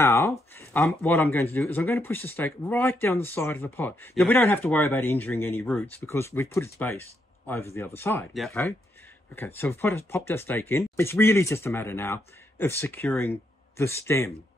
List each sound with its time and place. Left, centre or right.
0.0 s speech: centre